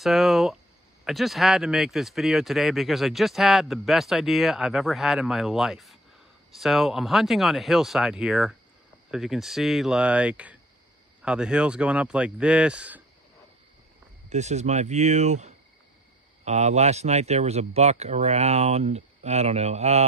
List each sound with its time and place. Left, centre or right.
0.0 s speech: centre
14.3 s speech: right